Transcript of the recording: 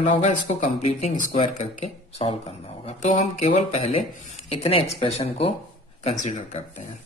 होगा, इसको completing square करके सॉल्व करना होगा। तो हम केवल पहले इतने एक्सप्रेशन को कंसीडर करते हैं।